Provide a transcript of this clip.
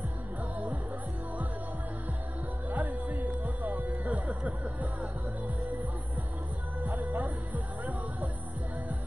Absolutely. But I didn't see it, so it's all good. I just heard it, looked around.